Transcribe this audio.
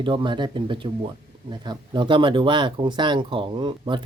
โดบมาได้เป็นประจุบวกนะครับ เราก็มาดูว่าโครงสร้างของ MOSFET